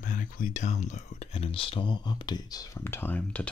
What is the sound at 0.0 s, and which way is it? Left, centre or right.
Speech, left.